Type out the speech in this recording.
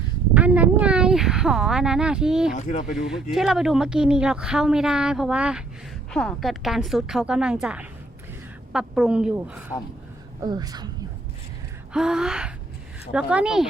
อันนั้นไงหออันนั้นอะที่ อ๋อที่เราไปดูเมื่อกี้ ที่เราไปดูเมื่อกี้นี้เราเข้าไม่ได้ เพราะว่าหอเกิดการทรุดเขากำลังจะปรับปรุงอยู่ ซ่อม เออซ่อมอยู่อ๋อแล้วก็นี่